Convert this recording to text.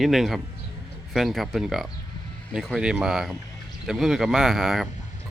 นิดนึงครับ แฟนคลับเพิ่นก็ ไม่ค่อยได้มาครับ แต่เพิ่นก็มาหาครับ